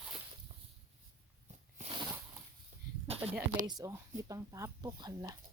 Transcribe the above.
Napa diha guys oh, di pang tapok hala.